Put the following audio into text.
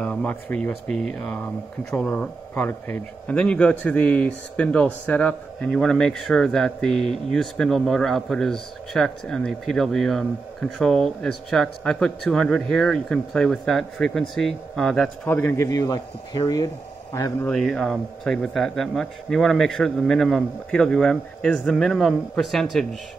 Mach3 USB controller product page. And then you go to the spindle setup, and you want to make sure that the use spindle motor output is checked and the PWM control is checked. I put 200 here. You can play with that frequency. That's probably going to give you like the period. I haven't really played with that that much. And you want to make sure that the minimum PWM is the minimum percentage.